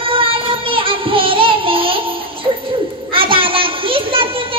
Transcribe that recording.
गवाहियों के अंधेरे में अदालत इस नतीजे।